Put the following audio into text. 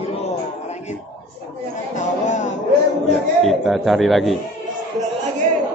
Ya, kita cari lagi.